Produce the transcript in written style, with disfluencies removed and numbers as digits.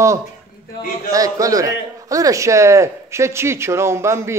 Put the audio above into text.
Ecco, allora c'è Ciccio, no? Un bambino.